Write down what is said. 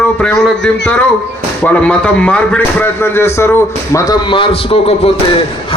ప్రేమలోకి దింపుతారు, వాళ్ళ మతం మార్పిడికి ప్రయత్నం చేస్తారు. మతం మార్చుకోకపోతే.